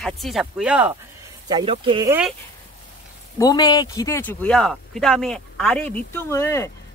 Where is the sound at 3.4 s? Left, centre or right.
Centre.